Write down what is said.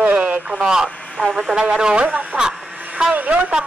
このタイムトライアルを終えました。甲斐亮太。